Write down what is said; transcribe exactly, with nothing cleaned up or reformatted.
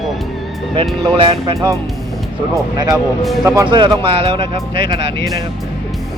ผมเป็น Roland Phantom ศูนย์หก นะครับผม สปอนเซอร์ต้องมาแล้วนะครับ ใช้ขนาดนี้นะครับ